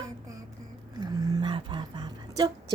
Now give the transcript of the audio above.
엄마 봐봐봐. 쪽쪽.